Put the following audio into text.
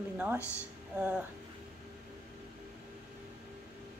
Nice.